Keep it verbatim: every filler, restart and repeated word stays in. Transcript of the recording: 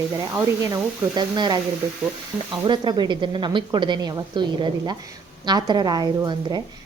ಅವರಿಗೆ ನಾವು ಕೃತಜ್ಞರಾಗಿರಬೇಕು. ಅವ್ರ ಹತ್ರ ಬೇಡಿದ್ದನ್ನು ನಮಗೆ ಕೊಡ್ದೇ ಯಾವತ್ತೂ ಇರೋದಿಲ್ಲ. ಆ ಥರ ರಾಯರು ಅಂದರೆ.